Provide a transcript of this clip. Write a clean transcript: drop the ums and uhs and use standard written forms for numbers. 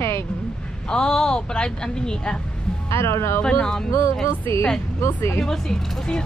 Oh, but I'm thinking F. I don't know. We'll see. We'll see. Okay, we'll see. We'll see.